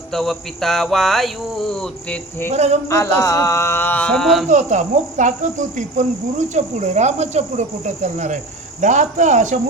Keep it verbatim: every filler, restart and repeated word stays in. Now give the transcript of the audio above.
तव पिता वायू तेथे बरं गंमत आला. अशी, समर्थ होता, मोप ताकद होती, पण गुरुच्या पुढे, रामाच्या पुढे कुठं चालणार आहे? दाता अशा.